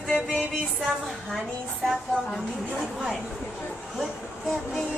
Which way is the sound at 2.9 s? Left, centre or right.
Centre.